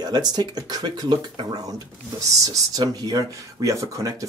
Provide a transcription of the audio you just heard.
Yeah, let's take a quick look around the system here. We have a connector.